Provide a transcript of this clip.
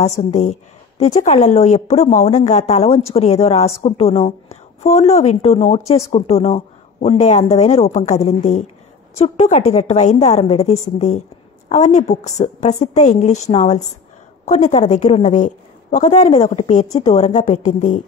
రాసుంది. ద్విజ కళ్ళల్లో ఎప్పుడూ మౌనంగా తల వంచుకుని ఏదో రాసుకుంటూనో ఫోన్లో వింటూ నోట్ చేసుకుంటూనో ఉండే అందమైన రూపం కదిలింది. చుట్టూ కట్టినట్టు వైన్ దారం విడదీసింది. అవన్నీ బుక్స్, ప్రసిద్ధ ఇంగ్లీష్ నావల్స్, కొన్ని తన దగ్గరున్నవే. ఒకదాని మీద ఒకటి పేర్చి దూరంగా పెట్టింది.